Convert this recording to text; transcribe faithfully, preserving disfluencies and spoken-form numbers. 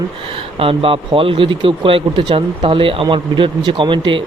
বা ফল যদি কেউ ক্রয় করতে চান, তাহলে আমার ভিডিওর নিচে কমেন্টে।